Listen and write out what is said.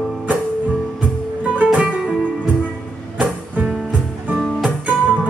(no speech)